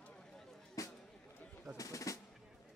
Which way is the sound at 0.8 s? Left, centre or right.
Left.